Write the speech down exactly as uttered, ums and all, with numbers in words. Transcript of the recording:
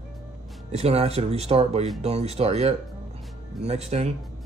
It's gonna ask you to restart, but you don't restart yet. Next thing.